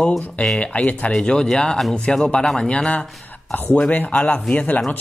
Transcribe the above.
Ahí estaré yo ya anunciado para mañana jueves a las 10 de la noche.